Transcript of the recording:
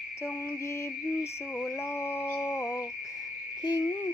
จงยิ้มสู่โลก ทิ้ง